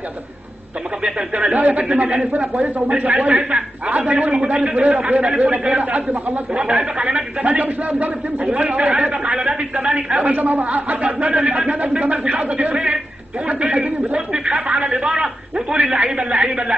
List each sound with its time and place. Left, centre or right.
1.0 s a man's voice: right
10.3 s speech: right; by 16.7 s centre